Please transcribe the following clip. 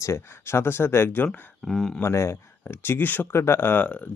সাথে সাথে একজন মানে চিকিৎসককে।